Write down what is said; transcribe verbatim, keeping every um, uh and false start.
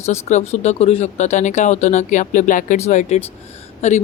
स्क्रबसुद्धा करू शकता. त्याने काय होतं ना की आपले blackheads, whiteheads.